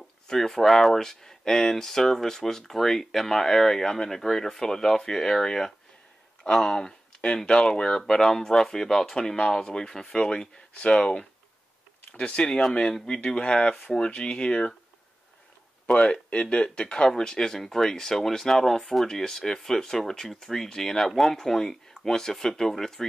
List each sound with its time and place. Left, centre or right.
0.3 s speech: centre
15.9 s speech: left; by 23.0 s centre